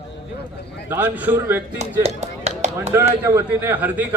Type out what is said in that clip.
दानशूर व्यक्तींचे मंडळाच्या वतीने हार्दिक.